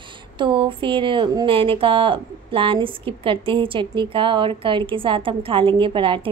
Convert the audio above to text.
तो फिर मैंने कहा प्लान स्किप करते हैं चटनी का और कर्ड के साथ हम खा लेंगे पराठे।